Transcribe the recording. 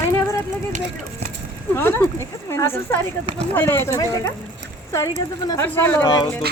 महिन्याभरात लगेच भेटलो. हो ना, एकच महिना. असं सारिकाचं पण झालं होतं, माहितीये का? सारिकाचं पण असं झालं होतं.